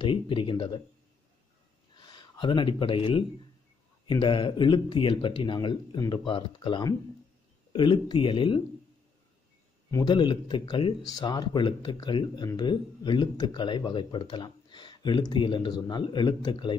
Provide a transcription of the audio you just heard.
பிரிக்கின்றது. அதன் அடிப்படையில் இந்த எழுத்தியல் பற்றி நாங்கள் இன்று பார்க்கலாம். எழுத்தியலில் முதல் எழுத்துக்கள், சார்பெழுத்துக்கள் என்று எழுத்துக்களை வகைப்படுத்தலாம். எழுத்தியல் என்று சொன்னால் எழுத்துக்களை.